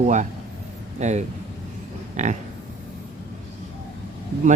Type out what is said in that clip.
ว เออ อ่ะ